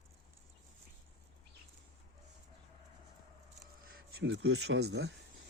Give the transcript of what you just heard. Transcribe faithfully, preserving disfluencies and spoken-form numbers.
Şimdi göz fazla.